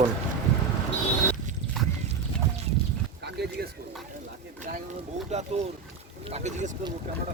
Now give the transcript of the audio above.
কাকে জিজ্ঞেস করবো? বউটা তোর, কাকে জিজ্ঞেস করবো? ক্যামেরা।